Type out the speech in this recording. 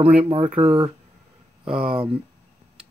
Permanent marker.